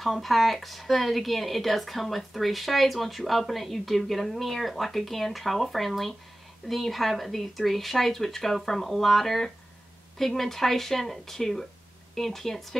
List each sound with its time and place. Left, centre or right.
0.0 s speech: centre